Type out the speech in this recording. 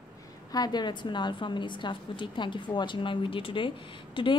Hi there, it's Manal from Minnie's Craft Boutique. Thank you for watching my video today. Today